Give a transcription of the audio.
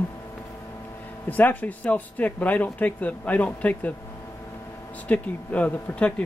It's actually self-stick, but I don't take the sticky, the protective